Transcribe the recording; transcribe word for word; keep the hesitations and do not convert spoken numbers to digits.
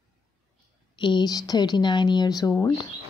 Age thirty-nine years old.